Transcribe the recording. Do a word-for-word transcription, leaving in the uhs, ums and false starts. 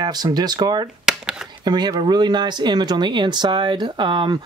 Have some disc art, and we have a really nice image on the inside. Um,